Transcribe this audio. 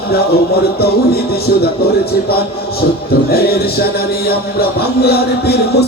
আমরা ওমর তৌহিদ সুধা করেছি পান। সত্য ন্যায়ের সেনানি আমরা বাংলার বীর।